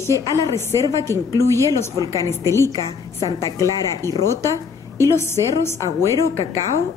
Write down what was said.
A la reserva que incluye los volcanes Telica, Santa Clara y Rota, y los cerros Agüero, Cacao